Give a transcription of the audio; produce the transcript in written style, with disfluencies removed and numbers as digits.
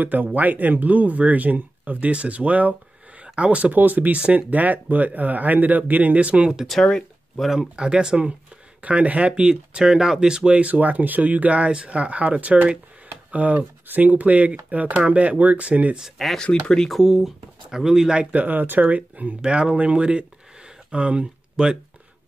With the white and blue version of this as well. I was supposed to be sent that, but I ended up getting this one with the turret. But I guess I'm kind of happy it turned out this way, so I can show you guys how the turret single player combat works, and it's actually pretty cool. I really like the turret and battling with it. But